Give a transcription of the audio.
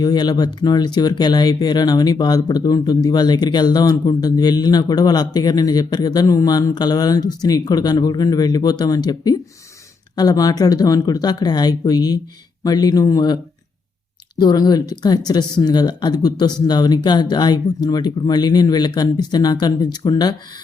ఎలా బతికిన వాళ్ళు చివరికి ఎలా అయిపోయారు అని అవని బాధపడుతూ ఉంటుంది. వాళ్ళ దగ్గరికి వెళ్దాం అనుకుంటుంది. వెళ్ళినా కూడా వాళ్ళ అత్తయ్య గారు నిన్న చెప్పారు కదా, నువ్వు మనం కలవాలని చూస్తే నీకు కూడా కనపడకుండా వెళ్ళిపోతామని చెప్పి అలా మాట్లాడుదాం అనుకుంటూ అక్కడ ఆగిపోయి మళ్ళీ నువ్వు దూరంగా వెళ్ళి హెచ్చరిస్తుంది కదా, అది గుర్తొస్తుంది అవనికి, అది ఆగిపోతుంది అనమాట. ఇప్పుడు మళ్ళీ నేను వీళ్ళకి కనిపిస్తే నాకు కనిపించకుండా